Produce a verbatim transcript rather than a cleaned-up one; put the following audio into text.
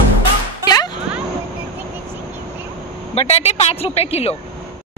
बटाटे पाच रुपये किलो.